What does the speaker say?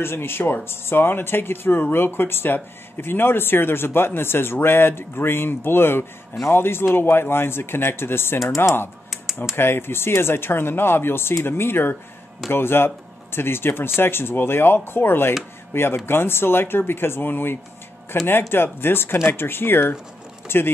Any shorts. So I want to take you through a real quick step. If you notice here, there's a button that says red, green, blue, and all these little white lines that connect to this center knob. Okay, if you see as I turn the knob, you'll see the meter goes up to these different sections. Well, they all correlate. We have a gun selector because when we connect up this connector here to the